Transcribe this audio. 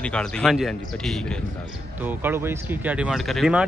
निकाल दी। हाँ जी, हाँ जी, 25 ठीक है। तो कालू भाई इसकी क्या डिमांड कर रहे हो? डिमांड?